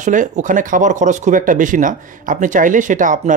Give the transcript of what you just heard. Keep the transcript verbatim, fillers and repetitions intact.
আসলে ওখানে খাবার খরচ খুব একটা বেশি না, আপনি চাইলে সেটা আপনার।